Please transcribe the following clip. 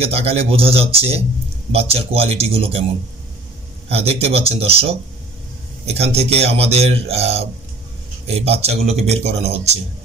তাকালে বোঝা যাচ্ছে বাচ্চার কোয়ালিটিগুলো কেমন। হ্যাঁ, দেখতে পাচ্ছেন দর্শক, এখান থেকে আমাদের এই বাচ্চাগুলোকে বের করানো হচ্ছে।